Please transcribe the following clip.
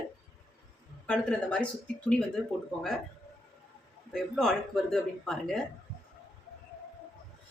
கழுத்தில் இந்த மாதிரி சுற்றி துணி வந்து போட்டுக்கோங்க. இப்போ எவ்வளோ அழுக்கு வருது அப்படின்னு பாருங்கள்.